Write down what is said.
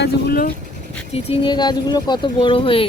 গাছগুলো, চিচিঙ্গে গাছগুলো কত বড় হয়ে।